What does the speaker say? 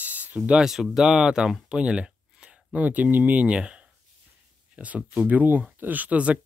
Туда-сюда, там, поняли? Но, тем не менее. Сейчас вот уберу. Это что за...